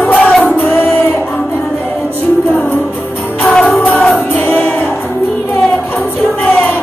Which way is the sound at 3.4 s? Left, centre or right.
Centre.